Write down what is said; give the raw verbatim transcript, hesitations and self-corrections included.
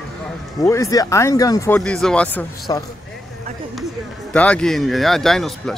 Wo ist der Eingang vor dieser Wasserschacht? Da gehen wir, ja, Dino Splash.